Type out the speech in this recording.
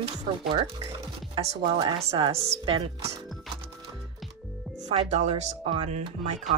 For work, as well as spent $5 on my coffee.